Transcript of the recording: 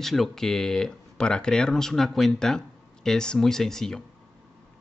Lo que para crearnos una cuenta es muy sencillo.